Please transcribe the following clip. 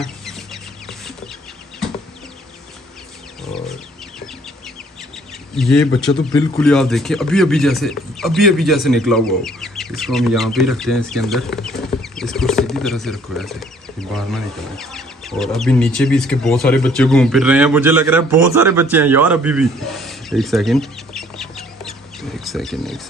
और ये बच्चा तो बिल्कुल ही आप देखिए अभी अभी जैसे निकला हुआ हो। इसको हम यहाँ पे ही रखते हैं, इसके अंदर। इसको सीधी तरह से रखो ऐसे, ये बाहर ना निकले। और अभी नीचे भी इसके बहुत सारे बच्चे घूम फिर रहे हैं, मुझे लग रहा है बहुत सारे बच्चे हैं यार अभी भी। एक सेकंड, एक सेकंड, एक सेकंड।